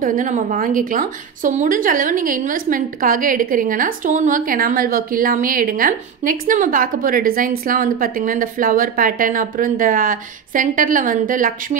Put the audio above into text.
வந்து நம்ம வாங்கிக்கலாம். ஸோ முடிஞ்ச அளவு நீங்கள் இன்வெஸ்ட்மெண்ட்டுக்காக எடுக்கிறீங்கன்னா stone work, enamel work இல்லாமே எடுங்க. நெக்ஸ்ட் நம்ம பார்க்க போகிற டிசைன்ஸ்லாம் வந்து பார்த்திங்கன்னா இந்த ஃப்ளவர் பேட்டர்ன், அப்புறம் இந்த சென்டரில் வந்து லக்ஷ்மி.